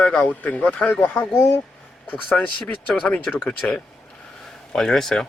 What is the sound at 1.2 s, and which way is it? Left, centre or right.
Speech, left.